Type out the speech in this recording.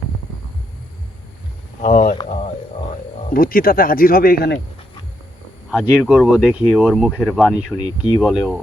হয় হয় হয়। ভূত কি তাতে হাজির হবে এখানে? হাজির করব, দেখি ওর মুখের বাণী শুনি কি বলে ও।